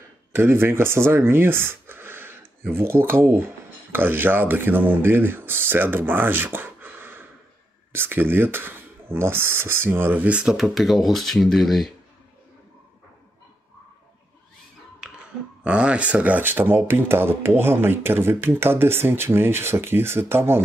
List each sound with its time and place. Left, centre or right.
0.3 s speech: right; by 11.9 s centre
15.0 s a sound: centre
15.6 s speech: centre; by 20.6 s right